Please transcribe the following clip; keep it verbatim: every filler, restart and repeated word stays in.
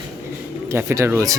ক্যাফেটা রয়েছে।